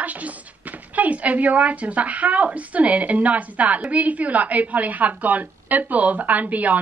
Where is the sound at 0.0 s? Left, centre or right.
Right.